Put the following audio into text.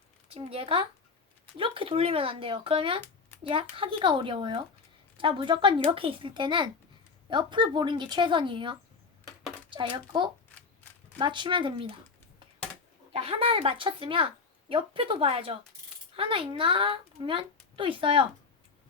지금 얘가 이렇게 돌리면 안 돼요. 그러면 이제 하기가 어려워요. 자, 무조건 이렇게 있을 때는 옆을 보는 게 최선이에요. 자, 이렇게 맞추면 됩니다. 자, 하나를 맞췄으면 옆에도 봐야죠. 하나 있나 보면 또 있어요.